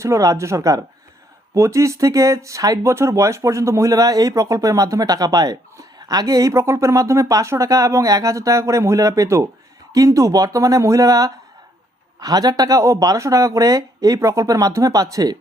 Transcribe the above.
রাজ্য সরকার। 25 থেকে 60 বছর বয়স পর্যন্ত মহিলারা এই প্রকল্পের মাধ্যমে টাকা পায়। আগে এই প্রকল্পের মাধ্যমে 500 টাকা এবং 1000 টাকা করে মহিলারা পেত, কিন্তু বর্তমানে মহিলারা 1000 টাকা ও 1200 টাকা করে এই প্রকল্পের মাধ্যমে পাচ্ছে।